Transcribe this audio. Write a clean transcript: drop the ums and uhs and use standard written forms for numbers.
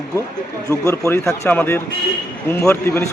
যজ্ঞর পরেই থাকছে আমাদের কুম্ভর ত্রিবেণী।